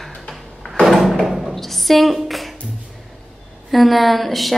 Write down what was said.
Sink, and then the shower.